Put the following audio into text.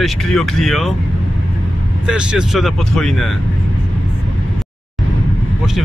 Cześć Clio Clio. Też się sprzeda pod choinę. Właśnie.